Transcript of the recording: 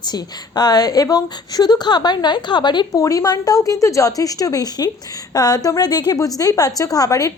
এবং শুধু খাবার নয়, খাবারের পরিমাণটাও কিন্তু যথেষ্ট বেশি। তোমরা দেখে বুঝতেই পারছো খাবারের।